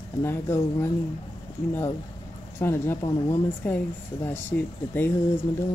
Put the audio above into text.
And I go running, you know, trying to jump on a woman's case about shit that they husband doing.